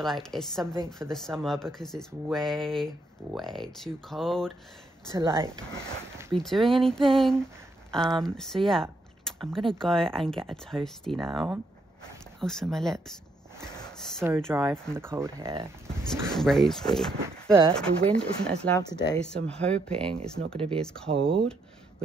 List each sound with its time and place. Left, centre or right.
0.0 s speech: centre
16.3 s speech: centre
20.1 s speech: centre
20.8 s speech: centre
21.1 s speech: centre